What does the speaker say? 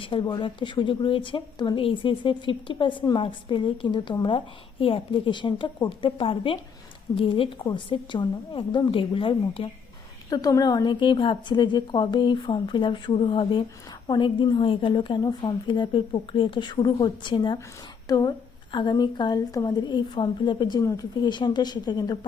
বিশাল বড় একটা সুযোগ রয়েছে। তোমাদের এইচএসে 50% মার্কস পেলে কিন্তু তোমরা এই অ্যাপ্লিকেশানটা করতে পারবে ডিএলএড কোর্সের জন্য একদম রেগুলার মোডে। তো তোমরা অনেকেই ভাবছিলে যে কবে এই form fill up শুরু হবে, অনেক দিন হয়ে গেল, কেন ফর্ম ফিল আপের প্রক্রিয়াটা শুরু হচ্ছে না। তো আগামীকাল তোমাদের এই ফর্ম ফিল আপের যে নোটিফিকেশানটা সেটা কিন্তু।